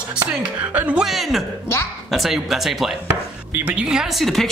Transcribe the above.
Sink, and win! Yeah. That's how you play. But you can kind of see the picture.